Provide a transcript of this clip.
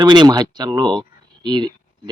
మహత్యంలో ఈ.